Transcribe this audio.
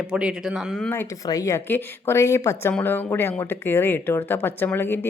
പൊടി ഇട്ടിട്ട് നന്നായിട്ട് ഫ്രൈ ആക്കി കുറേ പച്ചമുളകും കൂടി അങ്ങോട്ട് കീറി ഇട്ട് കൊടുത്തു. ആ പച്ചമുളകിന്റെ.